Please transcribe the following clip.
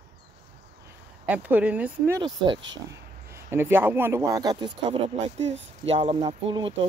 And put in this middle section. And if y'all wonder why I got this covered up like this, y'all, I'm not fooling with those.